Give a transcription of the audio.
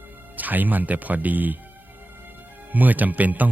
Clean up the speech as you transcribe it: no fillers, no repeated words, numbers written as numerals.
ใช้มันแต่พอดี เมื่อจำเป็นต้อง